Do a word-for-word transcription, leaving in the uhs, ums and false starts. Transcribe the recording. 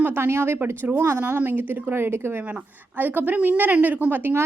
நம்ம தனியாகவே படிச்சிருவோம். அதனால் நம்ம இங்கே திருக்குறள் எடுக்கவே வேணாம். அதுக்கப்புறம் இன்னும் ரெண்டு இருக்கும் பார்த்தீங்களா?